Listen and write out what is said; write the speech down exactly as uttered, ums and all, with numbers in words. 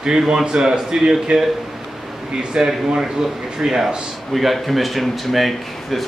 Dude wants a studio kit. He said he wanted to look like a treehouse. We got commissioned to make this.